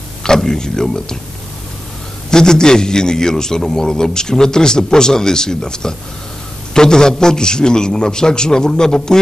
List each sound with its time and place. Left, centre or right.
0.2 s a man's voice: centre
2.3 s a man's voice: centre